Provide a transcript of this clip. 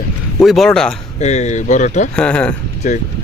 ওই বড়টা? এই বড়টা। হ্যাঁ হ্যাঁ। যে।